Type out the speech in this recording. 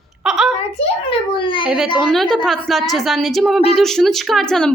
Aa! Atayım mı bunları? Evet, onları da patlatacağız anneciğim ama bir dur şunu çıkartalım.